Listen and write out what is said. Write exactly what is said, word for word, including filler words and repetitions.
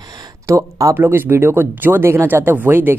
तो आप लोग इस वीडियो को जो देखना चाहते हैं वही देख।